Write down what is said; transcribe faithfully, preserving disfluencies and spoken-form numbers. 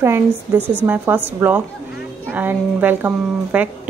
Friends, this is my first vlog and welcome back.